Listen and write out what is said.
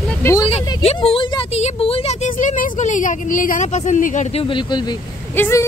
भूल गई, ये भूल जाती, ये भूल जाती, इसलिए मैं इसको ले जाना पसंद नहीं करती हूँ बिल्कुल भी। इसलिए।